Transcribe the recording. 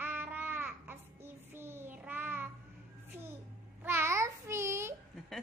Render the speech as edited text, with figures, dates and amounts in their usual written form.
Ara, F I V, Ra, V, Raffi.